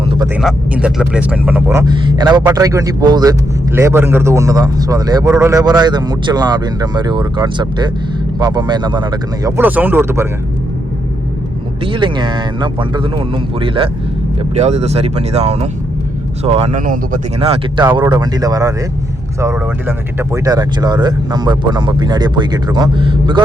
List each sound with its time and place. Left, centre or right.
0.0 s a sound: centre
0.3 s speech: centre
11.9 s speech: centre